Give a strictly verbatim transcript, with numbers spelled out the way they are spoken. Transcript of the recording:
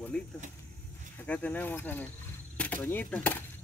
Bolitas. Acá tenemos a mi Toñita.